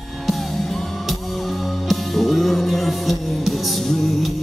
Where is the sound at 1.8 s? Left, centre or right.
Centre.